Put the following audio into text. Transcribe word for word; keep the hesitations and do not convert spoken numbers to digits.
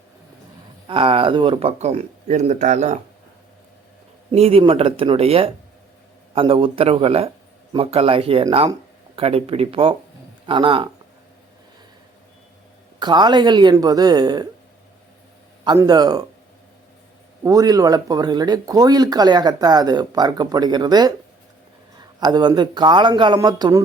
அது ஒரு பக்கம் இருந்துட்டாலும் நீதிமன்றத்தினுடைய அந்த உத்தரவுகளை மக்களாகிய நாம் கடைப்பிடிப்போம். ஆனால் காளைகள் என்பது அந்த ஊரில் வளர்ப்பவர்களுடைய கோயில் காளையாகத்தான் அது பார்க்கப்படுகிறது. அது வந்து காலங்காலமாக தொன்று.